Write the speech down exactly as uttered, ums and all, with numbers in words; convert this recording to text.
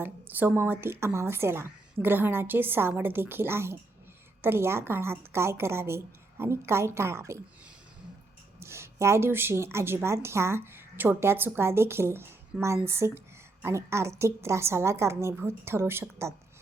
सोमवती अमावस्येला ग्रहणाची सावड देखील आहे. तर या काळात काय करावे आणि काय टाळावे? या दिवशी अजिबात ह्या छोट्या चुका देखील मानसिक आणि आर्थिक त्रासाला कारणीभूत ठरू शकतात.